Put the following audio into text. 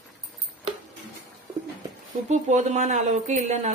உப்பு போதுமான அளவுக்கு இல்லைனாலும்.